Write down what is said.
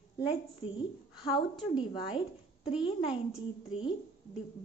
Let's see how to divide 393.